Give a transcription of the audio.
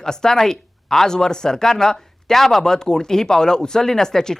असतानाही आजवर सरकारनं त्याबाबत कोणतीही पावलं उचलली नसल्याची.